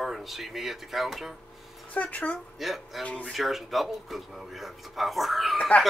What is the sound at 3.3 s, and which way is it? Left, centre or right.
Speech, centre.